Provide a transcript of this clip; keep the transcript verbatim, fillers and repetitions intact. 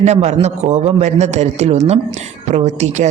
മറന്ന് കോപം വരുന്ന തരത്തിലൊന്നും പ്രവർത്തിക്കാ.